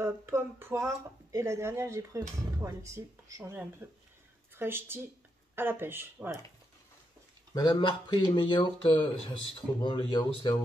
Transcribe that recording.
Pomme poire. Et la dernière, j'ai pris aussi pour Alexis, pour changer un peu. Fresh tea à la pêche. Voilà. Madame m'a repris mes yaourts. C'est trop bon les yaourts là.